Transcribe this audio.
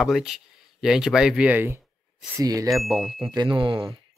Tablet. E a gente vai ver aí se ele é bom. Comprei no.